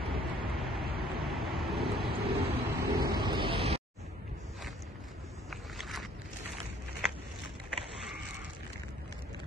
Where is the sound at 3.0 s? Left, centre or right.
Centre.